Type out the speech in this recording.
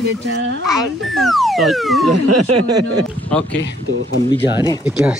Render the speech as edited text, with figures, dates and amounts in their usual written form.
Okay, तो हम भी जा रहे हैं। क्या?